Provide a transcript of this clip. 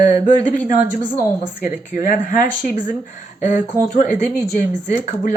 Böyle de bir inancımızın olması gerekiyor. Yani her şeyi bizim kontrol edemeyeceğimizi kabul.